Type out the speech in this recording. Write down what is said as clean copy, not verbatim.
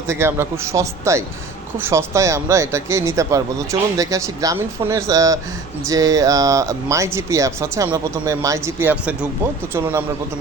থেকে আমরা খুব সস্তায় আমরা এটাকে নিতে পারবো। তো চলুন দেখে আসি গ্রামীণ ফোনের যে মাইজিপি অ্যাপস আছে, আমরা প্রথমে মাইজিপি অ্যাপসে ঢুকবো। তো চলুন আমরা প্রথমে